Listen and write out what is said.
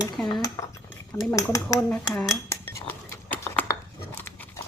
นะคะ ทำให้มันข้นๆนะคะ